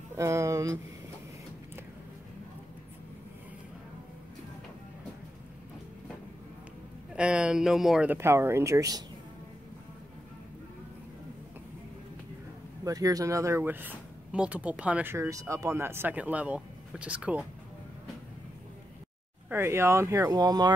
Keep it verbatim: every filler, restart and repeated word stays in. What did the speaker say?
Um, and no more of the Power Rangers. But here's another with multiple Punishers up on that second level, which is cool. Alright, y'all, I'm here at Walmart.